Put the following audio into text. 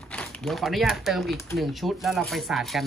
เดี๋ยวขออนุญาตเติมอีก1ชุดแล้วเราไปสาดกัน